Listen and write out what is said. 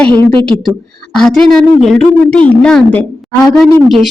ಹೇಳ್ಬೇಕಿತ್ತು. ಆದ್ರೆ ನಾನು ಎಲ್ರೂ ಮುಂದೆ ಇಲ್ಲ ಅಂದೆ. ಆಗ ನಿಮ್ಗೆ.